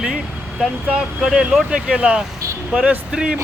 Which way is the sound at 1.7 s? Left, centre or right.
Right.